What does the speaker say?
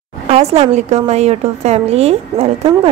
अस्सलाम वालेकुम my YouTube family, welcome.